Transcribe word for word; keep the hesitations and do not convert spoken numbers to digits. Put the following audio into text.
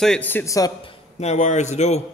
See, it sits up, no worries at all.